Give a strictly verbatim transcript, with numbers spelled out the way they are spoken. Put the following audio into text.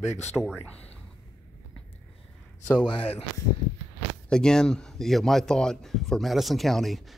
Big story. So, uh, again, you know, my thought for Madison County.